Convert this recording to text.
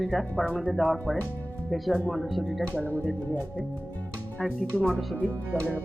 কড়ার মধ্যে দেওয়ার পরে বেশিরভাগ মটরশুঁটিটা জলের মধ্যে ডুবে আছে, আর কিছু মটরশুঁটি জলের।